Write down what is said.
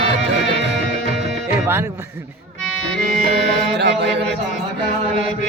ఏ వానికి.